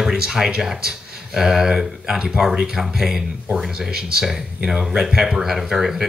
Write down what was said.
Celebrities hijacked anti-poverty campaign organizations, say. You know, Red Pepper had a very